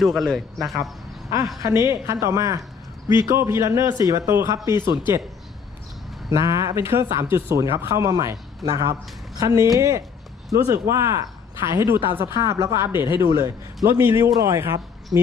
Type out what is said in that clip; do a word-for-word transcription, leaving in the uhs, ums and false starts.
ดูกันเลยนะครับ อ่ะ คันนี้คันต่อมา Vigo Prerunner สี่ ประตูครับ ปี ศูนย์เจ็ด นะฮะเป็นเครื่อง สามจุดศูนย์ ครับ เข้ามาใหม่นะครับ คันนี้รู้สึกว่าถ่ายให้ดูตามสภาพแล้วก็อัปเดตให้ดูเลย รถมีริ้วรอยครับ มี